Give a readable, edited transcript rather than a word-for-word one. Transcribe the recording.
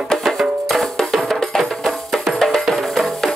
(no speech)